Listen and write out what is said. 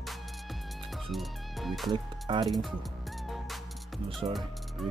So we click add info. No, sorry, we